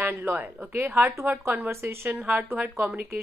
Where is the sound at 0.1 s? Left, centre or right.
Right.